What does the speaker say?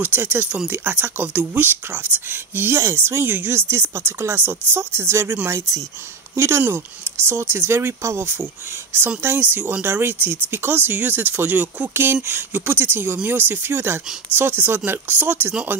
Protected from the attack of the witchcraft. Yes, when you use this particular salt, salt is very mighty. You don't know, salt is very powerful. Sometimes you underrate it because you use it for your cooking, you put it in your meals, you feel that salt is ordinary. Salt is not ordinary.